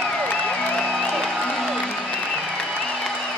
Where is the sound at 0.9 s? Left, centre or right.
Centre.